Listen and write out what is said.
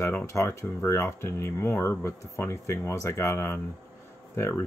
I don't talk to him very often anymore, but the funny thing was I got on that